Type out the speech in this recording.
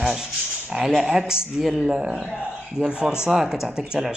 على عكس ديال Forsa كتعطيك حتى.